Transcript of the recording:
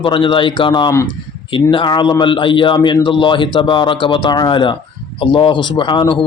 പറഞ്ഞതായി കാണാം, ഇന്ന അഅളമൽ അയ്യാമി ഇൻദല്ലാഹി തബാറക വ തആല, അല്ലാഹു സുബ്ഹാനഹു.